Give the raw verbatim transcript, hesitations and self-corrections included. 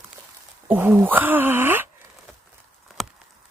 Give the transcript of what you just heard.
โอ้โหขา